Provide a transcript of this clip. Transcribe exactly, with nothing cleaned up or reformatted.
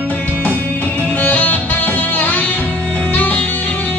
(no speech)